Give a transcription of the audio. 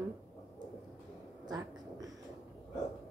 Tak.